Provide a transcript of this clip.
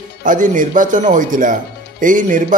ଆଜି ନିର୍ବାଚନ ହୋଇଥିଲା। ଏହି ନିର୍ବାଚନ।